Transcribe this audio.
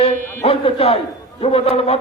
বলতে চাই, যুবদল।